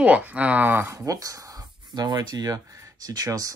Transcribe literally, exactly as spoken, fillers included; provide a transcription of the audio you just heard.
А, вот давайте я сейчас.